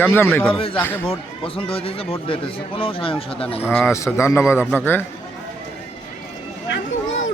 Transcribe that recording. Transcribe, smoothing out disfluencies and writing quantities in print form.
গ্যামজাম নেই কোনো? যেভাবে যাকে ভোট পছন্দ হইতেছে ভোট দিতেছে, কোনো সহিংসতা নাই। আচ্ছা, ধন্যবাদ আপনাকে।